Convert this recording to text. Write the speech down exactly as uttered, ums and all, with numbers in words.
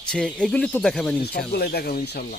এগুলি তো দেখাবেন ইনশাআল্লাহ। সবগুলাই দেখাবো ইনশাল্লাহ।